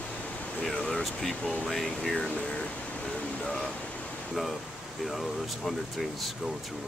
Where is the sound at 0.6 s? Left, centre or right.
Centre.